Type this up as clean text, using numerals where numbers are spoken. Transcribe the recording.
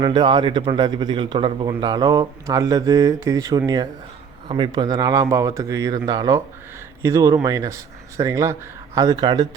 12, 6, 8, 12 அதிபதிகள் தொடர்பு கொண்டாலோ அல்லது திதிசூன்ய அமைப்பு அந்த 4ஆம் பாவத்துக்கு இருந்தாலோ இது ஒரு மைனஸ். சரிங்களா? அதுக்கு அடுத்து.